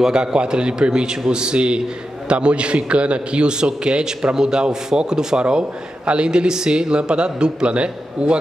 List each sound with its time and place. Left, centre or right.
0.0 s a man's voice: centre